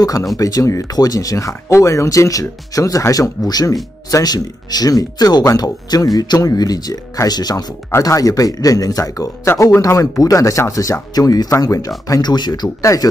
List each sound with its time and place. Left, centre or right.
0.0 s speech: left
12.2 s speech: left
12.8 s speech: left